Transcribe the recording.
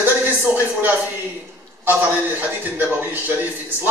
كذلك يستوقفنا في أثر الحديث النبوي الشريف في إصلاح.